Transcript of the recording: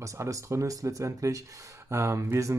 Was alles drin ist letztendlich. Wir sind